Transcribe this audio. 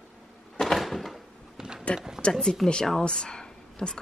Das sieht nicht aus. Das